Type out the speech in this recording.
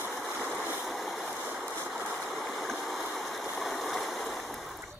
(no speech)